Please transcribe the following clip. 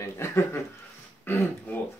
Вот.